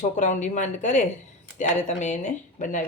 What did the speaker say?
છોકરાઓ ડિમાન્ડ કરે ત્યારે તમે એને બનાવી.